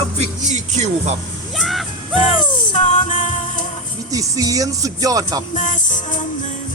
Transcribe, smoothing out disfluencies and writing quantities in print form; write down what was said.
Graphic EQ ครับ มิติเสียงสุดยอดครับ